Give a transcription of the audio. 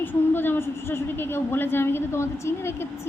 শুনবো যে আমার শ্বশুর শাশুড়িকে কেউ বলেছে, আমি কিন্তু তোমাদের চিনে রেখেছি।